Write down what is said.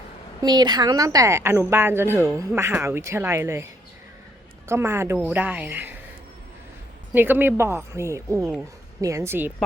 มีทั้งตั้งแต่อนุบาลจนถึงมหาวิทยาลัยเลย ก็มาดูได้นะ นี่ก็มีบอกนี่ อู่เหนียนสีป.